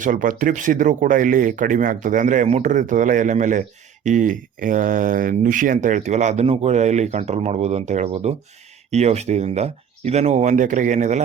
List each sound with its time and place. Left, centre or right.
0.0 s speech: right